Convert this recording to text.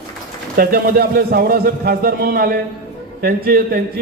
त्याच्यामध्ये आपले सावरासाहेब खासदार म्हणून आले, त्यांची.